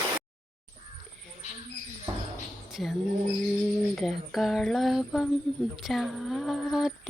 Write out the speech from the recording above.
ചന്ദ്രകളഭം ചാർത്തി.